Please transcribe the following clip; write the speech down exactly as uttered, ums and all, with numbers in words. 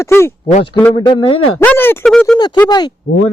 નથી. પાંચ કિલોમીટર નહીં ને? ના ના, એટલું બધું નથી ભાઈ. હું.